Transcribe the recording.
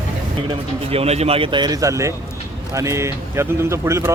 इकडे मग तुमची जेवणाची मागे तयारी चालली आहे आणि यातून तुमचा पुढील प्रवास.